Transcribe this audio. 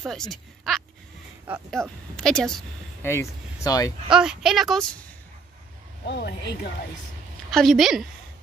First. Oh. Hey, Tails. Hey, sorry. Oh, hey, Knuckles. Oh, hey, guys. How have you been?